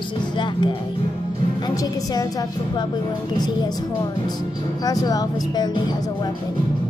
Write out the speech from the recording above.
Versus that guy. Anchicaceratops will probably win because he has horns. Parasaurolophus barely has a weapon.